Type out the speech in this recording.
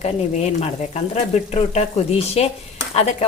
ನೀವೇನು ಮಾಡ್ಬೇಕಂದ್ರೆ ಬಿಟ್ರೂಟ ಕುದಿಸಿ ಅದಕ್ಕೆ.